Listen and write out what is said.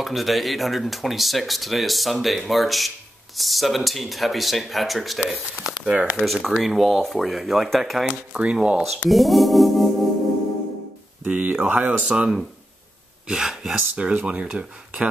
Welcome to day 826. Today is Sunday, March 17th. Happy St. Patrick's Day. There's a green wall for you. You like that kind? Green walls. The Ohio Sun, yeah, yes, there is one here too.